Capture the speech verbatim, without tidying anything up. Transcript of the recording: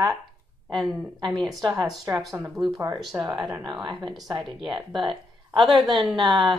And I mean, it still has straps on the blue part, so I don't know. I haven't decided yet. But other than uh,